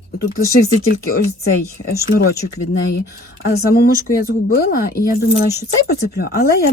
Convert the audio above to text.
Тут лишився тільки ось цей шнурочок від неї. А саму мушку я згубила, і я думала, що цей поцеплю, але я